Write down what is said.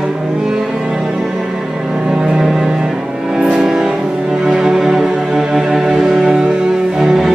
(no speech)